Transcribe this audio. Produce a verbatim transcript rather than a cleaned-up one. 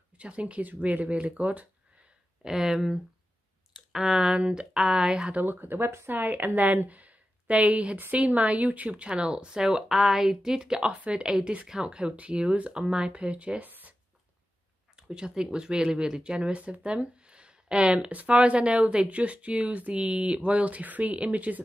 which I think is really, really good. Um, and I had a look at the website, and then they had seen my YouTube channel, so I did get offered a discount code to use on my purchase, which I think was really, really generous of them. Um, as far as I know, they just use the royalty-free images.